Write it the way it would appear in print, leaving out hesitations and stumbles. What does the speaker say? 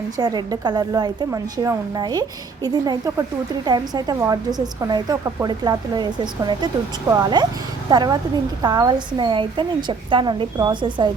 మంచిగా రెడ్ కలర్లో అయితే మంచిగా ఉన్నాయి. ఇది నైతే ఒక 2-3 టైమ్స్ అయితే వాష్ చేసేసుకొని అయితే ఒక పొడి క్లాత్లో వేసేసుకొని అయితే తుడుచుకోవాలి. తర్వాత దీనికి కావాల్సినవి అయితే నేను చెప్తానండి ప్రాసెస్ అయితే.